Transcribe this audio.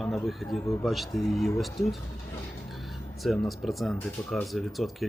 На виході ви бачите її ось тут. Це у нас проценти показує, відсотки.